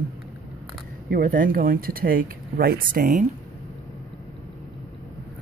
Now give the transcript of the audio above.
You are then going to take right stain.